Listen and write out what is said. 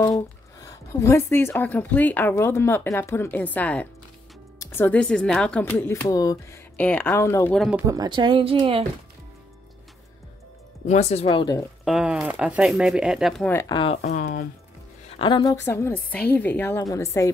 Once these are complete, I roll them up and I put them inside. So this is now completely full, and I don't know what I'm gonna put my change in once it's rolled up. I think maybe at that point I don't know, because I want to save it, y'all. I want to save.